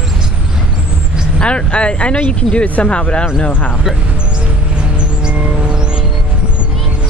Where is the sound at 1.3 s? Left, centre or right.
Left.